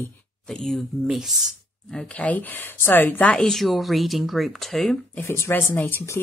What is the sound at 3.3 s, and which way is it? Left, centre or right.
Speech, centre.